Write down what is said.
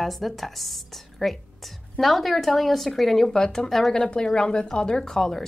Pass the test. Great. Now they are telling us to create a new button and we're gonna play around with other colors.